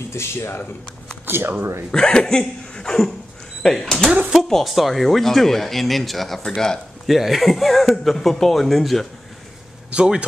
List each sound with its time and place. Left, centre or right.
0.1 s speech: left
1.2 s a sound: right
1.6 s speech: right
1.9 s speech: centre
7.1 s speech: centre
9.8 s speech: centre